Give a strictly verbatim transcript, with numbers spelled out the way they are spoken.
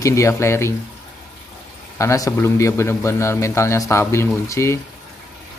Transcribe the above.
Dia flaring. Karena sebelum dia benar-benar mentalnya stabil ngunci.